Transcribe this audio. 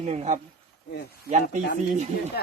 1ครับ ยันตี 4